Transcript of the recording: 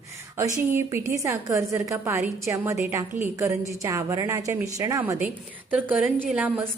अशी ही पिठी साखर जर का पारीच्यामध्ये टाकली करंजीच्या आवरणाच्या मिश्रणामध्ये, तर करंजीला मस्त.